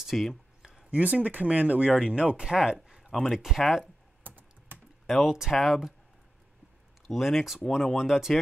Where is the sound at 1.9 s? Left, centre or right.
Right.